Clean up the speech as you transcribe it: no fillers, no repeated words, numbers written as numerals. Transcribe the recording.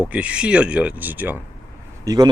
휘어지죠. 이거는.